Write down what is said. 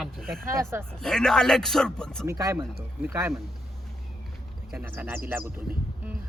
हा, असं असं. लय नालायक सरपंच. मी काय म्हणतो, त्याच्या नका नादी लागू तुम्ही. हम्म.